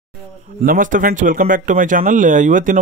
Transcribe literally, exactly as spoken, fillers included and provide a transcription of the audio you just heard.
ನಮಸ್ತೆ friends, welcome back to my channel. ಇವತ್ತಿನ.